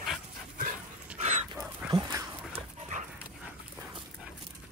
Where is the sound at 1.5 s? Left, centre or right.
Centre.